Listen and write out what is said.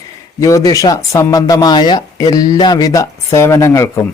ജ്യോതിഷ സംബന്ധമായ എല്ലാവിധ സേവനങ്ങൾക്കും.